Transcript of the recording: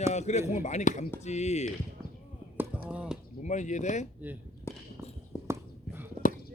그래 공을 많이 감지. 아, 뭔 말인지 이해돼? 예.